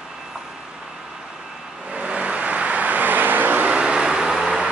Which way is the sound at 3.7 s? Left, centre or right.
Right.